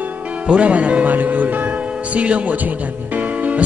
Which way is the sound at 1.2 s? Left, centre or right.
Right.